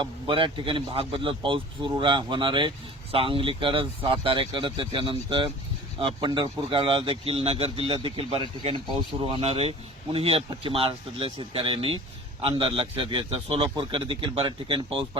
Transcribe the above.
बऱ्याच ठिकाणी भाग बदलत पाऊस सुरू होणार आहे. सांगलीकडं, साताऱ्याकडं, त्याच्यानंतर पंढरपूरकडे देखील, नगर जिल्ह्यात देखील बऱ्याच ठिकाणी पाऊस सुरू होणार आहे. म्हणून हे पश्चिम महाराष्ट्रातल्या शेतकऱ्यांनी अंदाज लक्षात घ्यायचा. सोलापूरकडे देखील बऱ्याच ठिकाणी पाऊस.